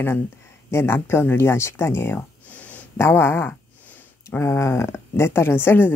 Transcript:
내 남편을 위한 식단이에요. 나와 내 딸은 샐러드.